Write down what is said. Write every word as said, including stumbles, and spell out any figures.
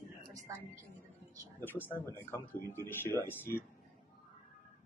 First time you came to Indonesia? The first time when I come to Indonesia, I see.